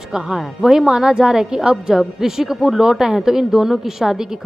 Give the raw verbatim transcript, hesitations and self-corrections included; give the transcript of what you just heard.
कहा है। वही माना जा रहा है कि अब जब ऋषि कपूर लौट आए हैं तो इन दोनों की शादी की।